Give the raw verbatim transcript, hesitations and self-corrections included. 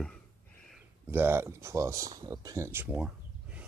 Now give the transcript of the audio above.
That plus a pinch more.